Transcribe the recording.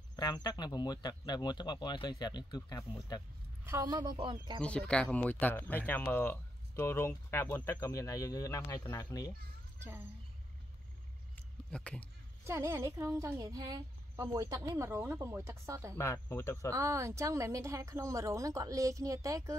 5ទឹកនិង6ទឹកដែល6ទឹកបងប្អូនអាចឃើញស្រាប់នេះគឺផ្កា6ទឹក ធំមកបងប្អូនផ្កា នេះជាផ្កា6ទឹក ហើយចាំចូលរោងផ្កា4ទឹកក៏មានដែរយើងដាំថ្ងៃតំណាគ្នា ចា OK ចានេះអានេះក្នុងចង់និយាយថា6ទឹកនេះមួយរោងណា6ទឹកសុទ្ធហ៎ បាទ6ទឹកសុទ្ធ អូអញ្ចឹងមិនមែនមានថាក្នុងមួយរោងហ្នឹងគាត់លាយគ្នាទេគឺ។